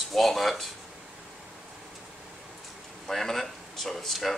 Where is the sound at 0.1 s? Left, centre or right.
Centre.